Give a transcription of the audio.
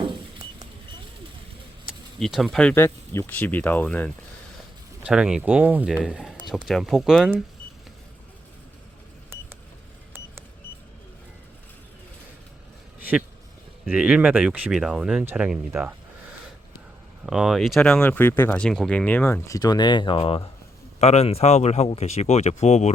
2860이 나오는 차량이고, 이제 적재한 폭은 10, 이제 1m 60이 나오는 차량입니다. 이 차량을 구입해 가신 고객님은 기존에 다른 사업을 하고 계시고 이제 부업으로